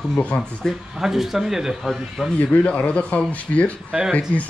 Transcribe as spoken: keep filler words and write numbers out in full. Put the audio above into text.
Lokantası. Hacı Usta'nın yeri. Hacı Usta'nın yeri böyle arada kalmış bir yer. Evet. Pek insan